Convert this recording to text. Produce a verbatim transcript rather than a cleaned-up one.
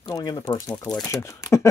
Going in the personal collection.